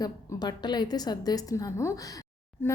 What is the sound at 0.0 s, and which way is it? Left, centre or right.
A woman's voice, centre.